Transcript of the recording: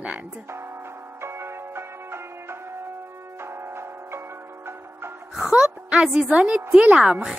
خب عزیزان دلم.